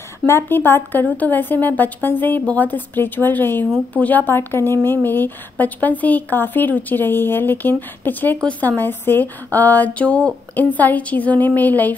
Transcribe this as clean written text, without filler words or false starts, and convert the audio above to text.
मैं अपनी बात करूं तो वैसे मैं बचपन से ही बहुत स्पिरिचुअल रही हूँ। पूजा पाठ करने में मेरी बचपन से ही काफ़ी रुचि रही है, लेकिन पिछले कुछ समय से जो इन सारी चीज़ों ने मेरी लाइफ।